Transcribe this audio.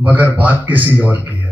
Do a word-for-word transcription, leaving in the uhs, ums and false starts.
मगर बात किसी और की है।